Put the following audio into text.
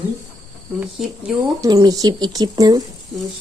มีคลิปอยู่ ยังมีคลิปอีกคลิปนึง มี